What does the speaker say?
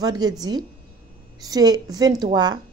Vandredi, se 23.